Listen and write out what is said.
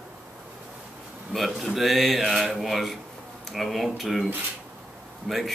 But today I want to make